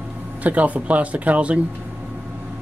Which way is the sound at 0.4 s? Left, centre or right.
Right.